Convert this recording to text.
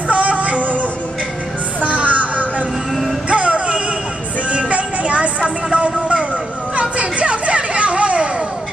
所靠，三顿可以，随便听啥物拢无。我真正这尔好。